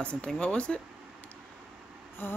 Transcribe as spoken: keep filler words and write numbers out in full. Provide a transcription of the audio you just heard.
Something. What was it?